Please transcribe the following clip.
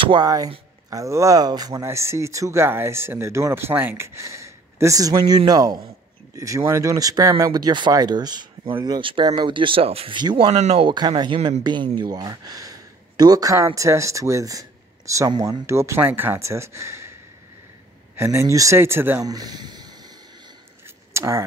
Why I love when I see two guys and they're doing a plank. This is when you know, if you want to do an experiment with your fighters, you want to do an experiment with yourself. If you want to know what kind of human being you are, do a contest with someone, do a plank contest, and then you say to them, all right,